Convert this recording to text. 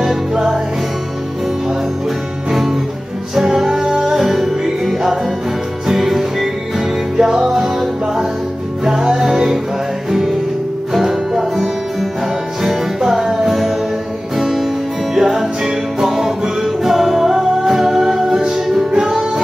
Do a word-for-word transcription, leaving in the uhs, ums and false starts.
นไกล หากวันหนึ่งฉันมีอาจจะคืนย้อนมาได้ไหม หากฉันไป อยากจะบอกว่ารักฉันรัก